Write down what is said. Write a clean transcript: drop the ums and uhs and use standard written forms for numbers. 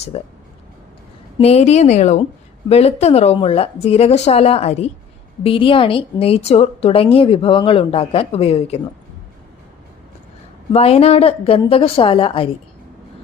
നേരിയ നീളവും വെളുത്ത നിറവുമുള്ള ജീരകശാല അരി ബിരിയാണി, നെയ്ച്ചോർ തുടങ്ങിയ വിഭവങ്ങൾ ഉണ്ടാക്കാൻ ഉപയോഗിക്കുന്നു. വയനാട് ഗന്ധകശാല അരി.